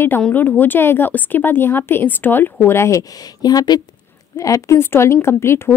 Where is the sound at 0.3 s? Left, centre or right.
Left.